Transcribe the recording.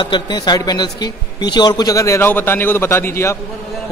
बात करते हैं साइड पैनल्स की। पीछे और कुछ अगर रह रहा हो बताने को तो बता दीजिए आप।